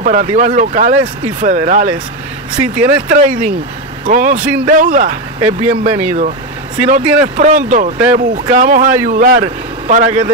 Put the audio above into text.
Cooperativas locales y federales. Si tienes trading con o sin deuda, es bienvenido. Si no tienes pronto, te buscamos ayudar para que te